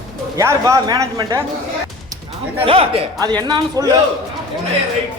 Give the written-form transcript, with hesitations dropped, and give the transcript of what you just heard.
யாருப்பா மேனேஜ்மெண்ட்டு? அது என்னன்னு சொல்லு.